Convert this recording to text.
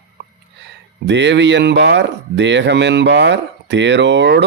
தேவி என்பார் தேகமென்பார் தேரோடு.